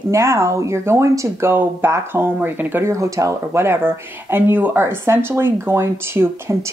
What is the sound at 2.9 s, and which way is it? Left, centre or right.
Speech, right.